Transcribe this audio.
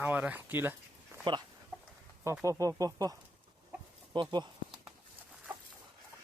நான் வரேன் கீழே. போடா, போ போ போ போ போ போ போ.